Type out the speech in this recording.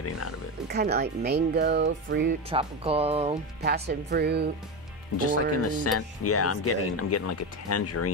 Getting out of it? Kind of like mango, fruit, tropical, passion fruit. Just like in the scent, yeah, I'm getting like a tangerine.